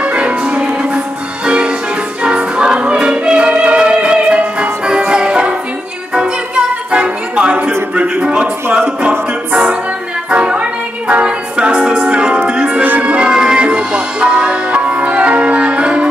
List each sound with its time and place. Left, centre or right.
0.0 s music: right
7.9 s a sound: centre
8.7 s music: right
12.8 s music: right